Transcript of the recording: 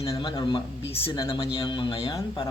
Na naman or busy na naman yung mga yan para.